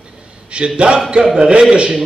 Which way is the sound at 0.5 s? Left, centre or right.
Right.